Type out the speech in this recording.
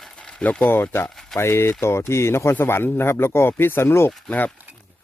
แล้วก็จะไปต่อที่นครสวรรค์นะครับ แล้วก็พิษณุโลกนะครับ